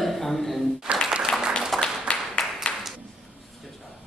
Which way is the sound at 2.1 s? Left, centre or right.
Left.